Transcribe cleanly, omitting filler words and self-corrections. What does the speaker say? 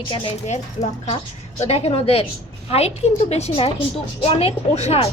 এই যে লক্ষা। তো দেখেন ওদের হাইট কিন্তু বেশি না, কিন্তু অনেক ওষার।